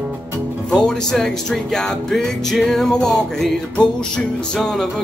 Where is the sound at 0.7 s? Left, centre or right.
Centre.